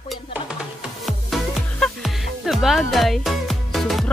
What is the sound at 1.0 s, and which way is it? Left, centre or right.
Music, centre.